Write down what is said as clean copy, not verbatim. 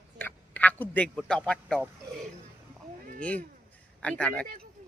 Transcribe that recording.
ঠাকুর দেখবো, topper top. বাবারে। আর দাঁড়া।